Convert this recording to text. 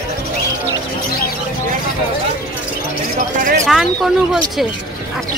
শান কনু বলছে।